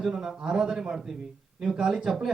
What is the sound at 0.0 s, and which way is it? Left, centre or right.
Speech, centre.